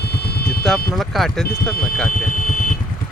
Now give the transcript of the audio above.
जिथं आपल्याला काट्या दिसतात ना, काट्या.